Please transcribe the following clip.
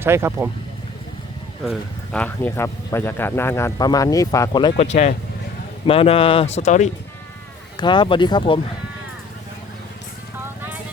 ใช่ครับผม เอออ่ะนี่ครับบรรยากาศหน้างานประมาณนี้ฝากกดไลค์กดแชร์ มานาสตอรี่ ครับสวัสดีครับผม